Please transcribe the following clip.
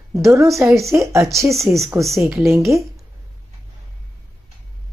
दोनों साइड से अच्छे से इसको सेक लेंगे।